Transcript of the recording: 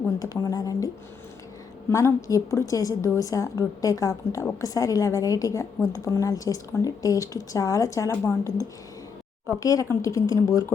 గుంత పొంగనాలండి. మనం ఎప్పుడు చేసే దోశ రొట్టె కాకుండా ఒక్కసారి ఇలా వెరైటీగా గుంత పొంగనాలు చేసుకోండి. టేస్ట్ చాలా చాలా బాగుంటుంది. ఒకే రకం టిఫిన్ తిని బోర్.